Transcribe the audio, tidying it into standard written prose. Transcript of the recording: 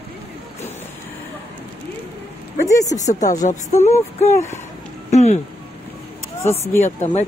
В Одессе все та же обстановка со светом.